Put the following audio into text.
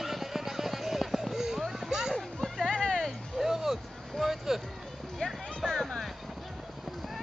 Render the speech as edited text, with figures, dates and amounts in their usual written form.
Rennen, rennen, rennen, rennen. Goed, hè? Heel goed. Kom maar weer terug. Ja, en staan maar.